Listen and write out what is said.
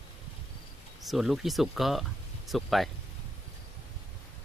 ส่วนลูกที่สุกก็สุกไป